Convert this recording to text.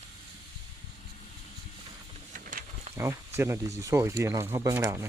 เอาเสี้ยนอดีสิโซ่ให้พี่น้องเขาเบิ่งแล้วนะ